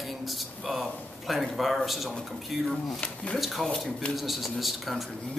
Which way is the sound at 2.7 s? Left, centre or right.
Left.